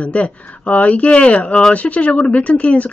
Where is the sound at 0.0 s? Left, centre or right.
Left.